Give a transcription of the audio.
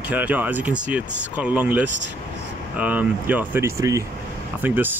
Cache. Yeah, as you can see, it's quite a long list. Yeah, 33. I think this